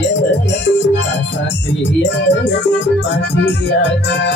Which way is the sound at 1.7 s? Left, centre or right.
Left.